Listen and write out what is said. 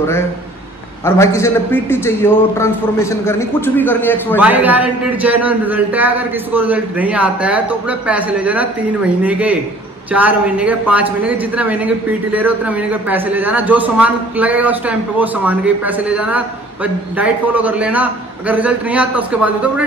हो रहा है। और भाई किसी ने पीटी चाहिए हो, ट्रांसफॉर्मेशन करनी, कुछ भी करनी, एक्स भाई guaranteed genuine result है। अगर किसी को रिजल्ट नहीं आता है तो अपने पैसे ले जाना, 3 महीने के, 4 महीने के, 5 महीने के, जितने महीने के पीटी ले रहे हो उतने महीने के पैसे ले जाना। जो सामान लगेगा उस टाइम पे वो सामान के पैसे ले जाना, पर डाइट फॉलो कर लेना। अगर रिजल्ट नहीं आता उसके बाद भी तो अपने।